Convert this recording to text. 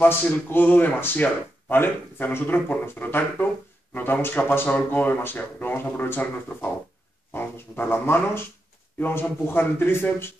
Pase el codo demasiado, ¿vale? Quizá nosotros por nuestro tacto notamos que ha pasado el codo demasiado. Lo vamos a aprovechar en nuestro favor. Vamos a soltar las manos y vamos a empujar el tríceps.